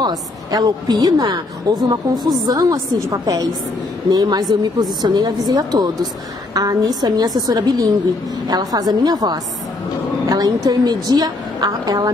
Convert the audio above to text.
Ela opina, houve uma confusão assim de papéis, né? Mas eu me posicionei e avisei a todos. A Anícia é minha assessora bilíngue, ela faz a minha voz, ela intermedia, ela